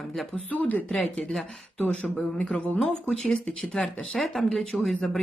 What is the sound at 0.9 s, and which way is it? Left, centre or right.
Speech, left.